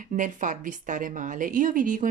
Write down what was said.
nel farvi stare male. Io vi dico